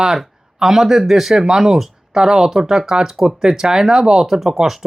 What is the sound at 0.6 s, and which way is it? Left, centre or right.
Speech, centre.